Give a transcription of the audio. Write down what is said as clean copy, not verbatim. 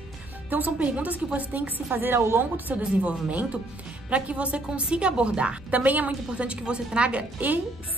Então, são perguntas que você tem que se fazer ao longo do seu desenvolvimento para que você consiga abordar. Também é muito importante que você traga